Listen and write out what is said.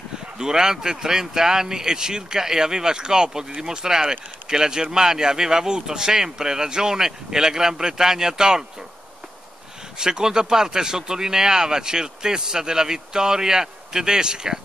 Durante 30 anni e circa e aveva scopo di dimostrare che la Germania aveva avuto sempre ragione e la Gran Bretagna torto. Seconda parte sottolineava certezza della vittoria tedesca.